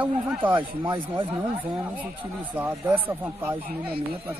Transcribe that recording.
É uma vantagem, mas nós não vamos utilizar dessa vantagem no momento. Nós